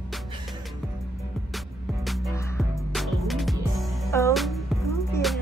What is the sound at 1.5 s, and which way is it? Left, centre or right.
Music, centre.